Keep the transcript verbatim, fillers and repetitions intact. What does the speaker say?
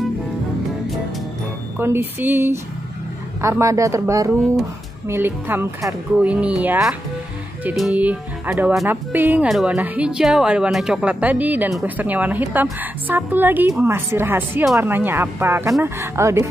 Kondisi armada terbaru milik Tamcargo ini ya. Jadi ada warna pink, ada warna hijau, ada warna coklat tadi, dan coasternya warna hitam. Satu lagi masih rahasia warnanya apa, karena uh, Devi